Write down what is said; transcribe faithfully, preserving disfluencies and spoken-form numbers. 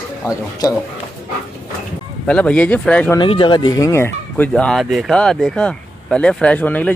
आ जाओ चलो। पहले भैया जी फ्रेश होने की जगह देखेंगे कुछ। हाँ देखा देखा, पहले फ्रेश होने के लिए।